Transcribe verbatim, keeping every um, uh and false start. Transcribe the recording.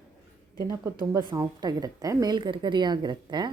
ತಿನ್ನೋಕ್ಕೂ ತುಂಬ ಸಾಫ್ಟಾಗಿರುತ್ತೆ, ಮೇಲೆ ಗರಿಗರಿಯಾಗಿರುತ್ತೆ.